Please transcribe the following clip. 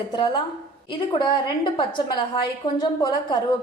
சேர்த்துடலாம். இது கூட 2 பச்சை மிளகாய், கொஞ்சம் போல.